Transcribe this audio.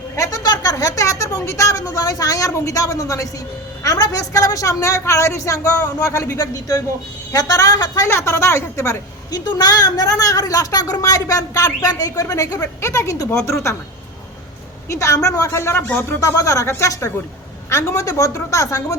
হেতের দরকার, হেতে হেতের ভঙ্গিতে আবেদন জানাইছি, আই আর ভঙ্গিতে আবেদন জানাইছি। আমরা প্রেস ক্লাবের সামনে খাড়াই রয়েছি, আঙ্গ নোয়াখালী বিভাগ দিতে হইব। হেতারা চাইলে হেতারা দাঁড়াই থাকতে পারে, কিন্তু না আপনারা না হারি লাস্টে আঙ্গুর মারবেন, কাটবেন, এই করবেন এই করবেন, এটা কিন্তু ভদ্রতা না। কিন্তু আমরা নোয়াখালীরা ভদ্রতা বজায় রাখার চেষ্টা করি, আঙ্গের মধ্যে ভদ্রতা আছে, আঙ্গের মধ্যে।